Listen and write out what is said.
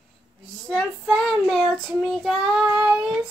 Send fan mail to me, guys.